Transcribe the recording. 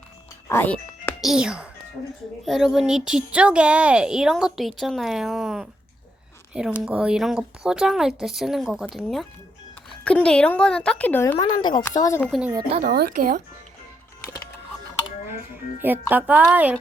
아, 이요. 여러분, 이 뒤쪽에 이런 것도 있잖아요. 이런 거 포장할 때 쓰는 거거든요. 근데 이런 거는 딱히 넣을 만한 데가 없어가지고 그냥 여기다 넣을게요. 여기다가 이렇게.